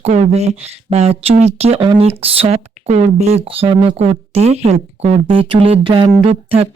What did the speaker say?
করবে বা চুলকে অনেক সফট করবে, ঘন করতে হেল্প করবে। চুলের ড্যান্ড্রফ।